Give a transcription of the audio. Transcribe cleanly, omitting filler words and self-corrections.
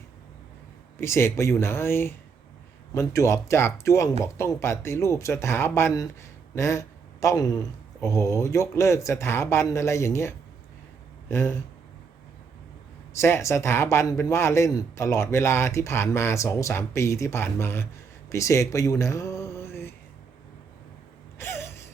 พี่เสกไปอยู่ไหน มันจวบจับจ้วงบอกต้องปฏิรูปสถาบันนะต้องโอ้โหยกเลิกสถาบันอะไรอย่างเงี้ย แซะสถาบันเป็นว่าเล่นตลอดเวลาที่ผ่านมา 2-3 ปีที่ผ่านมาพี่เสกไปอยู่ไหน